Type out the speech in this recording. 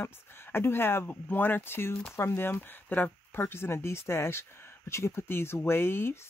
I do have one or two from them that I've purchased in a destash, but you can put these waves.